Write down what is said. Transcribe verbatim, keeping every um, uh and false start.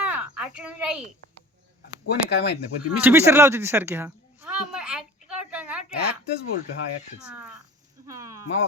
अर्चनाताई. कोणी काय माहित नाही, पण ती ती मिसरी लावते ती सारखी हा. हा, मग ॲक्ट करतो ना त्या. ॲक्टच बोलतो हा, ॲक्टच. हा. मावा.